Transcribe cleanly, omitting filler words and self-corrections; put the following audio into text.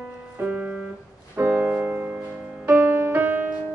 (no speech)